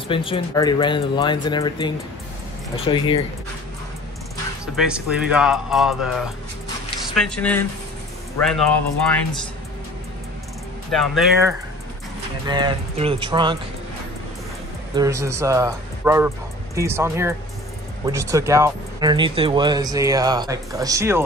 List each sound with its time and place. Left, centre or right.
0.1 s speech: centre
4.7 s speech: centre
10.9 s speech: centre
12.4 s speech: centre
15.0 s speech: centre